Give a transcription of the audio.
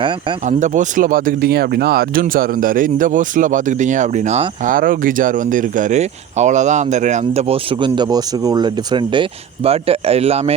அந்த போஸ்ட்டில் பார்த்துக்கிட்டிங்க அப்படின்னா அர்ஜுன் சார் இருந்தார். இந்த போஸ்ட்டில் பார்த்துக்கிட்டிங்க அப்படின்னா ஆரோ கிஜார் வந்து இருக்கார். அவ்வளோதான் அந்த போஸ்ட்டுக்கும் இந்த போஸ்ட்டுக்கும் உள்ள டிஃப்ரெண்ட்டு. பட் எல்லாமே.